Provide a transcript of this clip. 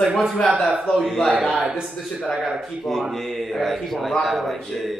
Like once you have that flow, you like, all right, this is the shit that I gotta keep on. Yeah, I gotta keep on rocking with shit.